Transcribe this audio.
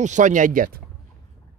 Szusszanj egyet!